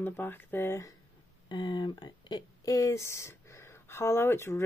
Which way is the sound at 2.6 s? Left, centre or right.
Left.